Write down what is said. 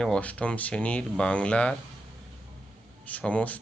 অষ্টম শ্রেণীর বাংলার সমস্ত।